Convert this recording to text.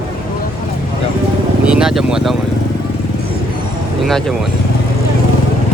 เดี๋ยวนี่น่าจะหมดแล้วหมด นี่น่าจะหมด